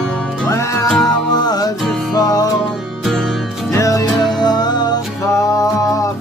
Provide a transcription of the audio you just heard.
When I was your foe, still your love fought.